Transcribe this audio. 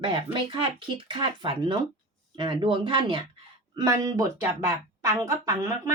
แบบไม่คาดคิดคาดฝันเนาะ ดวงท่านเนี่ย มันบทจะแบบปังก็ปังมากๆ